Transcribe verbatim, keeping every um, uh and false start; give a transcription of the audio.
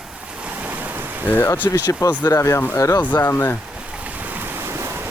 E, Oczywiście pozdrawiam Rozanę.